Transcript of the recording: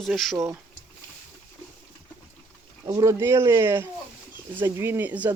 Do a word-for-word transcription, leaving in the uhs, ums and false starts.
Що вродили за дві не- за.